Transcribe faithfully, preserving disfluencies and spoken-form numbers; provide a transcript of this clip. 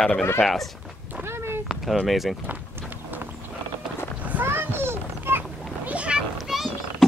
Had them in the past. Kind of amazing. Mommy, we have baby.